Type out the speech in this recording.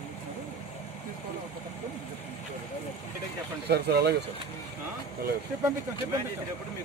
Sir sir అలాగే sir, అలాగే. చెప్పి పంపిస్తాం, చెప్పి పంపిస్తాం.